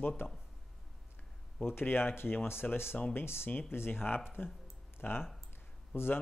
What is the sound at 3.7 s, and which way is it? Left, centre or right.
Speech, left.